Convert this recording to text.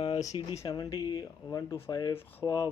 CD 70 125 ख्वाह।